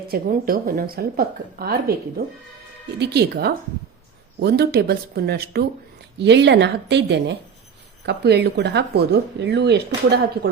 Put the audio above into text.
ಬೆಚ್ಚಗುಂಟು, ಇನ್ನೊಂದು ಸ್ವಲ್ಪ ಆರಬೇಕಿದು. ಇದಕ್ಕೀಗ 1 ಟೇಬಲ್ ಸ್ಪೂನಷ್ಟು ಎಳ್ಳನ್ನು ಹಾಕ್ತಾ ಇದ್ದೇನೆ. ಕಪ್ಪು ಎಳ್ಳು ಕೂಡ ಹಾಕ್ಬೋದು, ಎಳ್ಳು ಎಷ್ಟು ಕೂಡ.